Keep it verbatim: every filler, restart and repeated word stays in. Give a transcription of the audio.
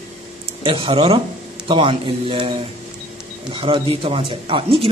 الحرارة طبعا الحرارة دي طبعا آه نيجي.